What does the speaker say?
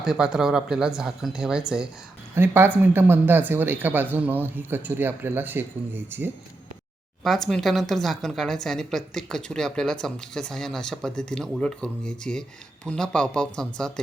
पात्रावर आपल्याला झाकण ठेवायचं आहे आणि 5 मिनटं मंद आचेवर एका बाजूनं ही कचोरी आपल्याला शेकून घ्यायची आहे. 5 मिनिटानंतर झाकण काढायचं आहे आणि प्रत्येक कचोरी आपल्याला चमच्याच्या सहाय्यानं अशा पद्धतीनं उलट करून घ्यायची आहे. पुन्हा पाव पाव चमचा.